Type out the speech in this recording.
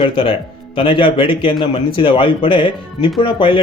ಹೇಳ್ತಾರೆ. ತನೇಜಾ ಬೇಡಿಕೆಯನ್ನ ಮನ್ನಿಸಿದ ವಾಯುಪಡೆ ನಿಪುಣ ಪೈಲಟ್.